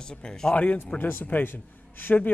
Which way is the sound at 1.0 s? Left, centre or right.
Left.